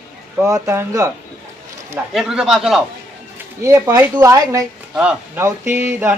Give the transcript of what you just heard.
પતંગ. 1 રૂપિયા પાછો લાવ. એ પછી તું આય કે નહીં? હા. 9 થી 10.